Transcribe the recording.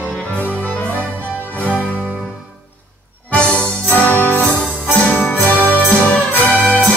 (no speech)